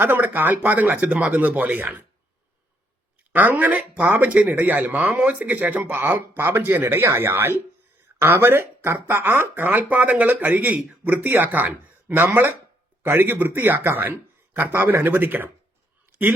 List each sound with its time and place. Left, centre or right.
0.0 s speech: right
3.3 s speech: right